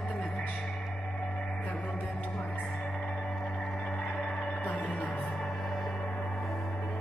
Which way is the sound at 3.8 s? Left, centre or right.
Left.